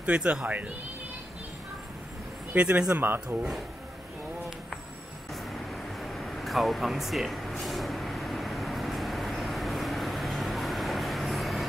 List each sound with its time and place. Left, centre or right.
0.0 s speech: centre
2.5 s a man's voice: centre
2.9 s a man's voice: right
6.1 s a sound: centre